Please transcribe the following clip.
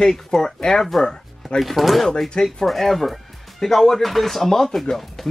Take forever. Like, for real, they take forever. I think I ordered this a month ago.